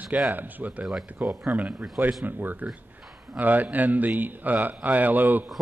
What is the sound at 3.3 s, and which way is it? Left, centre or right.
A man's voice, right.